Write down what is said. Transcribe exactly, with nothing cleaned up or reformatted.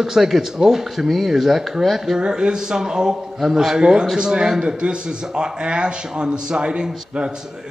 Looks like it's oak to me, is that correct? There is some oak. On the I spokes and all that? understand that this is uh, ash on the siding. That's.